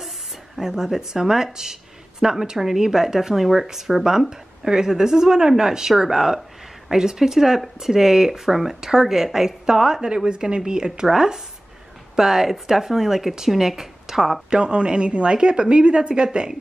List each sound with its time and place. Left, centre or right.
0.6 s speech: centre
10.0 s a woman's voice: right; by 14.3 s centre
14.5 s a woman's voice: right
16.3 s speech: right